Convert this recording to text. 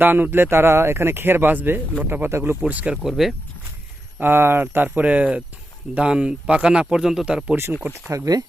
ধান উঠলে তারা এখানে খের বাঁচবে, লতা পাতাগুলো পরিষ্কার করবে, আর তারপরে ধান পাকা না পর্যন্ত তারা পরিশ্রম করতে থাকবে।